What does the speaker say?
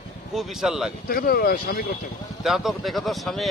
সুবিচাৰ লাগে। তেখেতৰ স্বামী ক'ত থাকে? তেখেতৰ স্বামী।